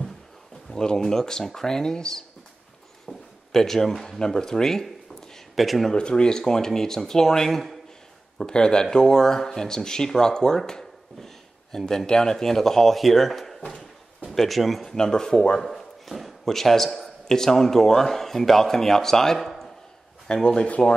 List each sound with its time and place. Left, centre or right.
0.7 s a man's voice: centre
3.1 s a sound: centre
4.3 s a man's voice: centre
4.6 s a sound: centre
5.6 s speech: centre
5.9 s a man's voice: left; by 7.7 s centre
8.4 s speech: left
10.7 s a sound: centre
12.1 s a man's voice: centre
15.0 s speech: left
15.6 s a sound: centre
16.4 s a man's voice: centre
20.2 s speech: left